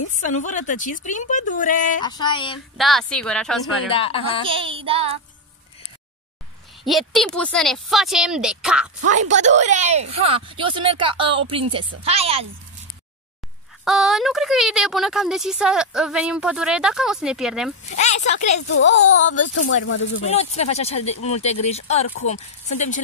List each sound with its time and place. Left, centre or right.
0.2 s a woman's voice: centre
2.8 s speech: centre
3.9 s speech: centre
4.5 s a woman's voice: centre
6.8 s speech: centre
9.3 s a woman's voice: centre
13.8 s speech: centre
17.9 s speech: centre
18.8 s a woman's voice: left
19.4 s speech: left
20.2 s speech: centre